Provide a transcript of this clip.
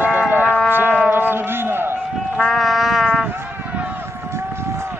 Przyjechała z Lublina.